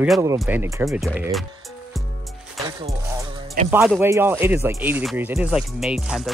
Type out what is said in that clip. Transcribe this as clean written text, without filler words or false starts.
We got a little banded cribbage right here. And by the way, y'all, it is like 80 degrees. It is like May 10th or